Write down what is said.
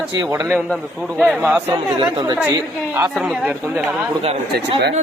உடனே வந்து அந்த சூடு குறையாம ஆசிரமத்துக்கு எடுத்து வந்தாச்சு. ஆசிரமத்துக்கு எடுத்து வந்து எல்லாரும் கொடுக்க ஆரம்பிச்சாச்சு. இப்ப.